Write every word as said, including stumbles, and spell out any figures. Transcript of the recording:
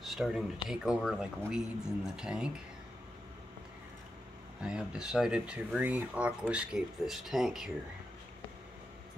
Starting to take over like weeds in the tank. I have decided to re-aquascape this tank here.